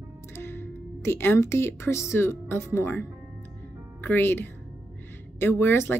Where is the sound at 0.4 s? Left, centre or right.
Left.